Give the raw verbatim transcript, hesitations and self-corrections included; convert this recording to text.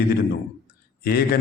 ചെയ്തിരുന്നു. ഏക.